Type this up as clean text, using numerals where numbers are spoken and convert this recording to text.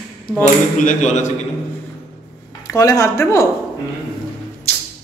বল, খুলে দেখ জল আছে কিনা। কলে হাত দেবো?